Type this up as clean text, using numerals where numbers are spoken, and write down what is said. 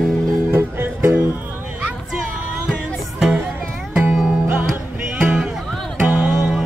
And darling, darling, stand by me.